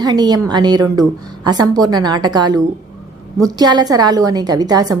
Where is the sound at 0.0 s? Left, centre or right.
Centre.